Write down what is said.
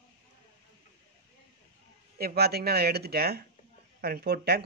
இப்போ பார்த்தீங்கன்னா நான் எடுத்துட்டேன், பாருங்க போட்டேன்.